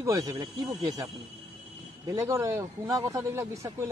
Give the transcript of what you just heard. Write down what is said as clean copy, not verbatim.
কি কৈ আছে এইবিলাক? কি বকি আছে আপুনি? বেলেগৰ শুনা কথাত এইবিলাক বিশ্বাস কৰিলে।